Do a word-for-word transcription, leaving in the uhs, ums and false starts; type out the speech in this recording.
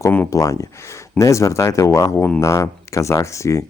Такому плані. Не звертайте увагу на казахські.